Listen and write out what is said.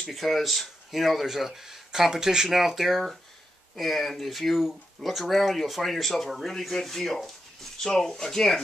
Because, you know, there's a competition out there, and if you look around, you'll find yourself a really good deal. So again,